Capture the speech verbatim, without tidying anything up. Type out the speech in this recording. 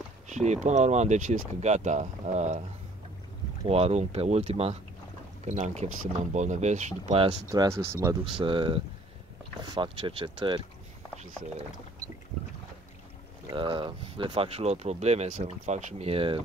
Și până la urmă am decis că gata, uh, o arunc pe ultima, că n-am chef să mă îmbolnăvesc și după aia să trebuiască să mă duc să fac cercetări și să uh, le fac și lor probleme, să-mi fac și mie.